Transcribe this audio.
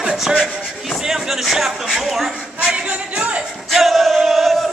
A jerk. He say I'm gonna shaft them more. How you gonna do it? Just.